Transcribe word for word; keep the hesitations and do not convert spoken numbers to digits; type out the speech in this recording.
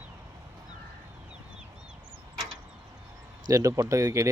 ரெண்டு பொட்டை இதுக்கு.